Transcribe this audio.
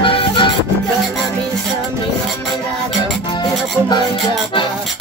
Kalami sa mingamangaka, iya pumangkapa.